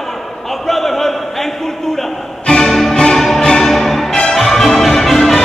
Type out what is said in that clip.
Of brotherhood and cultura.